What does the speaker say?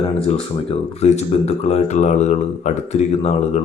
ചിലർ ശ്രമിക്കുന്നത്. പ്രത്യേകിച്ച് ബന്ധുക്കളായിട്ടുള്ള ആളുകൾ, അടുത്തിരിക്കുന്ന ആളുകൾ.